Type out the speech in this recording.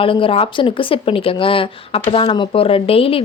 ஆளுங்கிற ஆப்ஷனுக்கு செட் பண்ணிக்கோங்க. அப்போ தான் நம்ம போடுற டெய்லி.